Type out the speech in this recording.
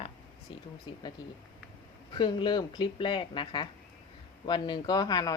4 ทุ่ม 10 นาที เพิ่งเริ่มคลิปแรกนะคะ วันหนึ่งก็ฮานอย